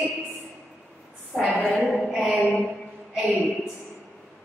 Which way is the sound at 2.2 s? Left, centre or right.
Centre.